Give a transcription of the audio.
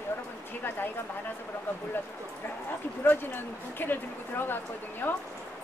여러분, 제가 나이가 많아서 그런가 몰라도 또 이렇게 늘어지는 부케를 들고 들어갔거든요.